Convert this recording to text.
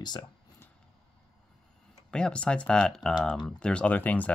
Do so. But yeah, besides that, there's other things that